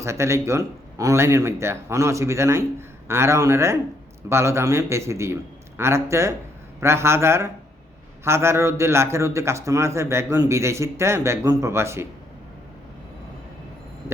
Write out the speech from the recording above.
চাইতে লাইগ্গন অনলাইনের মধ্যে, হনো অসুবিধা নাই। আঁরা অনরে ভালো দামে বেচি দিয়ুম। আঁরাত্তে প্রায় হাজার হাজারের ঊর্ধ্বে, লাখের ঊর্ধ্বে কাস্টমার আছে, বেগ্গুন বিদেশিত্তে, বেগ্গুন প্রবাসী।